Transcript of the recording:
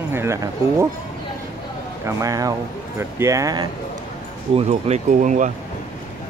Hay là Phú Quốc, Cà Mau, Rạch Giá, Buôn Thuột, Pleiku vân vân.